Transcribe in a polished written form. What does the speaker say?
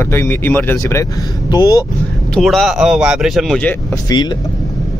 करते हो emergency brake, तो थोड़ा वाइब्रेशन मुझे फील।